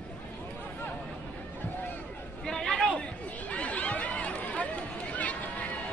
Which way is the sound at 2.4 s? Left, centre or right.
Centre.